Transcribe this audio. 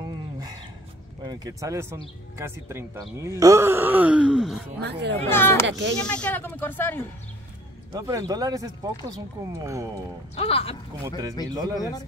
Bueno, en quetzales son casi 30,000. Más que la operación de aquella. Yo me quedo con mi corsario. No, pero en dólares es poco, son como 3,000 dólares.